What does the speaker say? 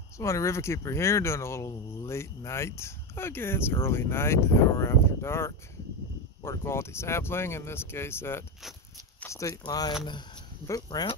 Suwannee Riverkeeper here, doing a little late night. Okay, it's early night, hour after dark. Water quality sampling, in this case at State Line Boat Ramp.